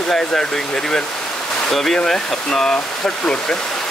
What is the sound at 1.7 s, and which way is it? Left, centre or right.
Speech, centre.